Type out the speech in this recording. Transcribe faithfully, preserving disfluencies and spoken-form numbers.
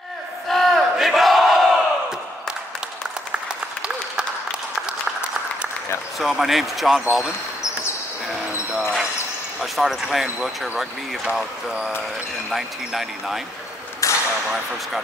Yeah. So my name's John Baldwin, and uh, I started playing wheelchair rugby about uh, in nineteen ninety-nine uh, when I first got